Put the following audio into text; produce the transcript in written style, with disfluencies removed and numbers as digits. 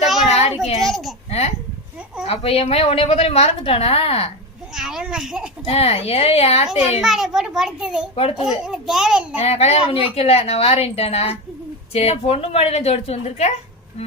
நான் இருக்கேன். கேளுங்க. ஆ? அப்ப என் மகன் உன்னைய பார்த்தா மறந்துட்டானா? ஏய் ஆத்தே. அம்மானை போட்டு படுத்துது. படுத்துது. எனக்கு தேவையில்லை. கல்யாணம் பண்ணி வைக்கல, நான் வாரேன்ட்டானா? சரி, பொண்ணு மாடியில ஜோடிச்சு வந்திருக்க.